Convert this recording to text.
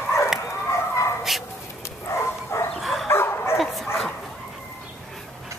That's a good boy.